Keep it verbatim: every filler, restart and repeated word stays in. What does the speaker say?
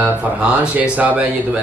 फरहान शेख साहब हैं, ये तो।